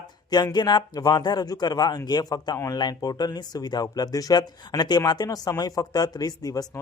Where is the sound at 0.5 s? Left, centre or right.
Left.